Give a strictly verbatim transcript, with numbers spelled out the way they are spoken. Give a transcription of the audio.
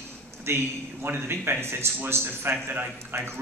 The one of the big benefits was the fact that I, I grew.